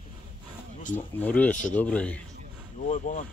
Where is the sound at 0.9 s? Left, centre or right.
Centre.